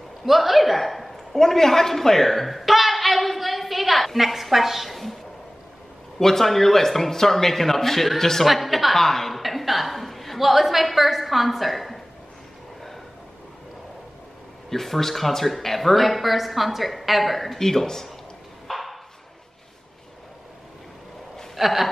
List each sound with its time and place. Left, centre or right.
0.2 s a sound: centre
6.1 s speech: centre
8.5 s speech: centre
9.0 s a woman's voice: centre
14.7 s speech: centre
17.6 s speech: centre
18.7 s a sound: centre
21.5 s speech: centre